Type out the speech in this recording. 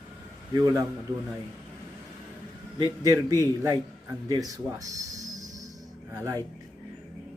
Leolam Adonai. Let there be light, and there was a light.